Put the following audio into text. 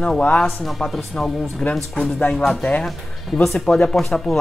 O Arsenal, patrocina alguns grandes clubes da Inglaterra e você pode apostar por lá.